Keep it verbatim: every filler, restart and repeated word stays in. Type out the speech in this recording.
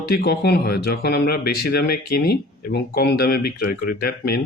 ক্ষতি কখন হয়? যখন আমরা বেশি দামে কিনি এবং কম দামে বিক্রয় করি। That mean.